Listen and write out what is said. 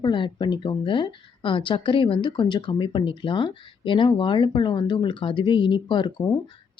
Add பண்ணிக்கோங்க. சர்க்கரையை வந்து கொஞ்சம் கம்மி பண்ணிக்கலாம். ஏன்னா வாழைப்பழம் வந்து உங்களுக்கு அதுவே இனிப்பாக இருக்கும்.